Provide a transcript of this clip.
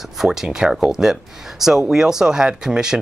14 karat gold nib. So we also had commissioned